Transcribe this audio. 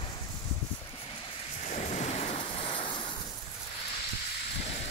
(no speech)